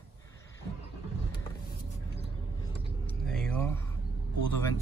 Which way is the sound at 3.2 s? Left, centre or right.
Centre.